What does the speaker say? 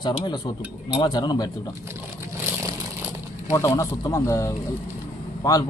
சாரமும் இல்லை சோத்துப்பு நவாச்சாரம் நம்ம எடுத்துக்கிட்டோம். போட்டோம்னா சுத்தமாக அந்த பால்.